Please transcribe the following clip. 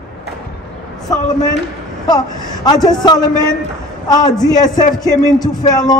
Solomon, Judge Solomon, DSF came into Fairlawn.